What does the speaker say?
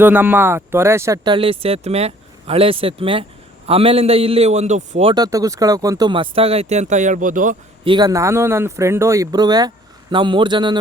ಇದು ನಮ್ಮ ತೊರೆಶೆಟ್ಟಹಳ್ಳಿ ಸೇತುವೆ, ಹಳೆ ಸೇತುವೆ. ಆಮೇಲಿಂದ ಇಲ್ಲಿ ಒಂದು ಫೋಟೋ ತೆಗೆಸ್ಕೊಳ್ಳೋಕ್ಕಂತೂ ಮಸ್ತಾಗೈತೆ ಅಂತ ಹೇಳ್ಬೋದು. ಈಗ ನಾನು ನನ್ನ ಫ್ರೆಂಡು ಇಬ್ಬರೂ ನಾವು ಮೂರು ಜನನೂ.